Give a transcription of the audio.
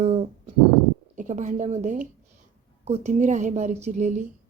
एका भांड्यामध्ये कोथिंबीर आहे बारीक चिरलेली.